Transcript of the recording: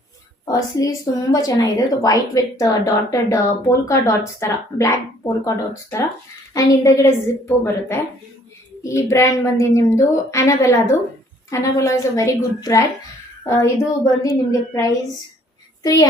Sleeves ತುಂಬ ಚೆನ್ನಾಗಿದೆ. ಅದು white with dotted polka dots ಥರ, black polka dots ಥರ. ಆ್ಯಂಡ್ ಹಿಂದೆಗಡೆ ಜಿಪ್ಪು ಬರುತ್ತೆ. ಈ ಬ್ರ್ಯಾಂಡ್ ಬಂದು ನಿಮ್ಮದು ಅನಬೆಲಾದು. Annabella is a very good brand. ಇದು ಬಂದು ನಿಮಗೆ ಪ್ರೈಸ್ 3.